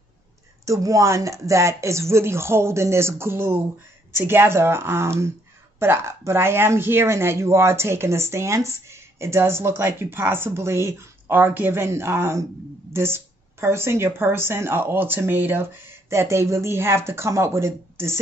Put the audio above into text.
the one that is really holding this glue together. But I am hearing that you are taking a stance. It does look like you possibly are giving this person, your person, an ultimatum that they really have to come up with a decision.